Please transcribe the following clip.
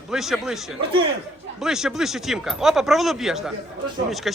Ближче, ближче. Ближче, ближче, Тімка. Опа, провалив, б'єш, да. Умничка.